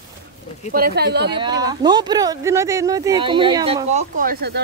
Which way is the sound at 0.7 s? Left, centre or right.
Right.